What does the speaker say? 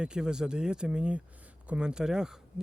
Які ви задаєте мені в коментарях.